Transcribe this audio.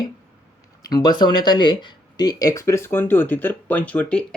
बसवण्यात आले. ती एक्सप्रेस कोणती होती? तर पंचवटी.